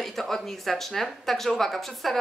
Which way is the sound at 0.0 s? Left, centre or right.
Centre.